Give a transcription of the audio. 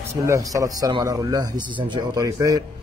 بسم الله والصلاة والسلام على رسول الله. This is MG Auto Repair.